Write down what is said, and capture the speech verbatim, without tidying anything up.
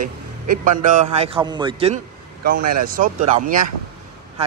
Xpander hai không một chín, con này là số tự động nha.